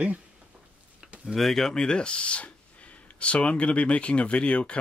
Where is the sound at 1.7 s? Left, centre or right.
Left.